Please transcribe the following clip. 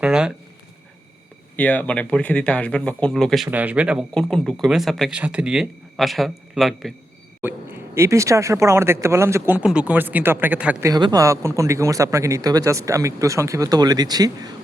আপনারা মানে পরীক্ষা দিতে আসবেন বা কোন লোকেশনে আসবেন এবং কোন কোন ডকুমেন্টস আপনাকে সাথে নিয়ে আসা লাগবে। এই পেজটা আসার পর আমরা দেখতে পেলাম যে কোন কোন ডকুমেন্টস কিন্তু আপনাকে থাকতে হবে বা কোন কোন ডকুমেন্টস আপনাকে নিতে হবে। জাস্ট আমি একটু সংক্ষেপিত বলে দিচ্ছি।